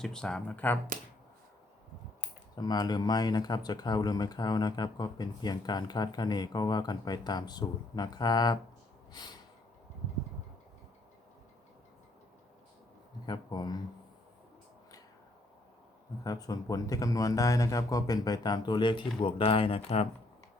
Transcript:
13 นะครับ จะมาหรือไม่นะครับ จะเข้าหรือไม่เข้านะครับ ก็เป็นเพียงการคาดคะเนก็ว่ากันไปตามสูตรนะครับ นะครับผม นะครับส่วนผลที่คำนวณได้นะครับ ก็เป็นไปตามตัวเลขที่บวกได้นะครับ